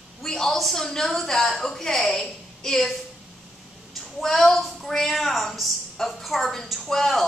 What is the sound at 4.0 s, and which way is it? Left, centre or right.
A woman's voice, centre.